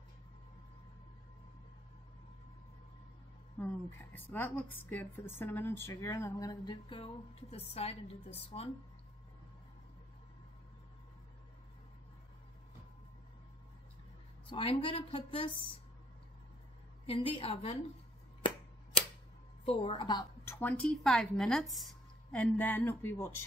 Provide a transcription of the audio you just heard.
Okay, so that looks good for the cinnamon and sugar. And then I'm going to go to this side and do this one. So I'm going to put this in the oven for about 25 minutes, and then we will check.